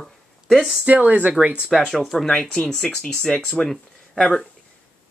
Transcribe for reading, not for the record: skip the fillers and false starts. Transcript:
This still is a great special from 1966 whenever.